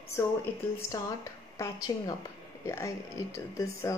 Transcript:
So it will start patching up. This